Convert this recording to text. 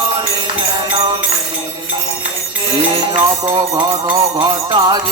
করে যেন মেঘ নেমেছে। নব ঘন ঘটা।